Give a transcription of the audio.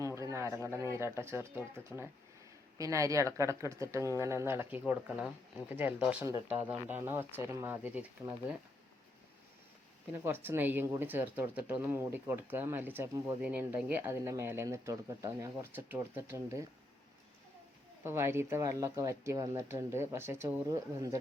മുറി നാരങ്ങയുടെ നീരാട്ടോ ചേർത്ത് കൊടുത്തിക്കണേ. പിന്നെ അരി ഇടക്കിടക്ക് എടുത്തിട്ട് ഇങ്ങനെ ഒന്ന് ഇളക്കി കൊടുക്കണം. എനിക്ക് ജലദോഷം ഉണ്ട് കേട്ടോ, അതുകൊണ്ടാണ് ഒച്ചൊരു മാതിരി ഇരിക്കണത്. പിന്നെ കുറച്ച് നെയ്യും കൂടി ചേർത്ത് കൊടുത്തിട്ട് ഒന്ന് മൂടി കൊടുക്കുക. മല്ലിച്ചപ്പും പുതിന ഉണ്ടെങ്കിൽ അതിന്റെ മേലെ നിന്ന് ഇട്ട് കൊടുക്കട്ടോ. ഞാൻ കുറച്ചിട്ട് കൊടുത്തിട്ടുണ്ട്. ഇപ്പോൾ വരിത്തെ വെള്ളമൊക്കെ വറ്റി വന്നിട്ടുണ്ട്. പക്ഷേ ചോറ് വെന്തിട്ടില്ല.